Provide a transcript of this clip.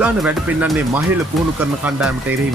ප්‍රධාන වැඩ පෙන්වන්නේ මහේල පුහුණු කරන කණ්ඩායමට එරෙහිව.